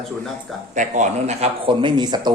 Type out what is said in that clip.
สุนัขกัด แต่ก่อนนู้นนะครับ คนไม่มีศัตรู